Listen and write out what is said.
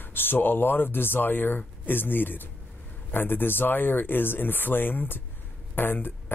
So a lot of desire is needed. And the desire is inflamed and